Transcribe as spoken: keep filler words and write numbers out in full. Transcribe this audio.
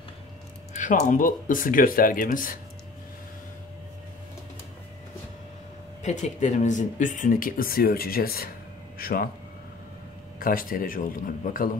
Şu an bu ısı göstergemiz. Peteklerimizin üstündeki ısıyı ölçeceğiz. Şu an kaç derece olduğuna bir bakalım.